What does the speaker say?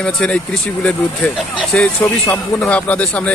নেমেছেন এই কৃষি বিলের বিরুদ্ধে। সেই ছবি সম্পূর্ণভাবে আপনাদের সামনে।